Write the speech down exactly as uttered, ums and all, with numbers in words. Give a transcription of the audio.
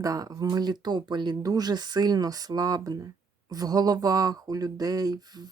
В Мелітополі дуже сильно слабне. В головах у людей,